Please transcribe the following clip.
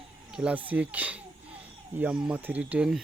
Classic Yamaha 310।